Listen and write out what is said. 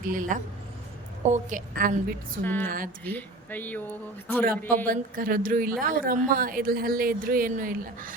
ಇರಲಿಲ್ಲ. ಓಕೆ ಅಂದ್ಬಿಟ್ಟು ಸುಮ್ಮನಾದ್ವಿ. ಅಯ್ಯೋ. ಅವ್ರ ಅಪ್ಪ ಬಂದು ಕರೆದ್ರು ಇಲ್ಲ, ಅವ್ರ ಅಮ್ಮ ಇಲ್ಲಿ ಅಲ್ಲೇ ಇದ್ರು, ಏನೂ ಇಲ್ಲ.